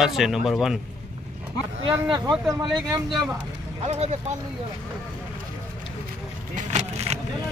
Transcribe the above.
છે નંબર 1. 13 ને 76 માં લઈ એમ જેમાં.